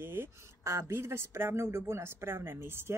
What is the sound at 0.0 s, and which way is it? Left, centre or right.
Speech, right.